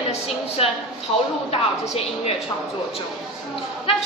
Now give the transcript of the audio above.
的心声投入到这些音乐创作中。那。